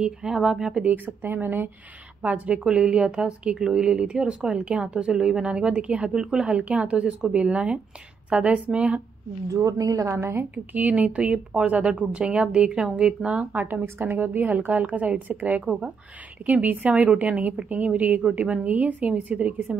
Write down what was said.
खाएं। अब आप यहाँ पे देख सकते हैं मैंने बाजरे को ले लिया था, उसकी एक लोई ले ली थी और उसको हल्के हाथों से लोई बनाने के बाद देखिए बिल्कुल हल्के हाथों से इसको बेलना है, ज़्यादा इसमें जोर नहीं लगाना है क्योंकि नहीं तो ये और ज़्यादा टूट जाएंगे। आप देख रहे होंगे इतना आटा मिक्स करने के बाद भी हल्का हल्का साइड से क्रैक होगा, लेकिन बीच से हमारी रोटियां नहीं फटेंगी। मेरी एक रोटी बन गई है। सेम इसी तरीके से।